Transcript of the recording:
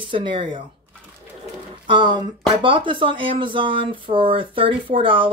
Scenario. I bought this on Amazon for $34.